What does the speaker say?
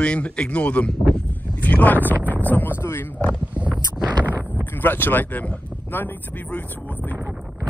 Ignore them. If you like something someone's doing, congratulate them. No need to be rude towards people.